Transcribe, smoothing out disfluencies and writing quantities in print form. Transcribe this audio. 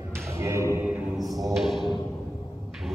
Again 2 4.